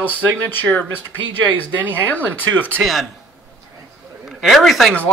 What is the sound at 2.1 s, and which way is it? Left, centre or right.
Speech, left.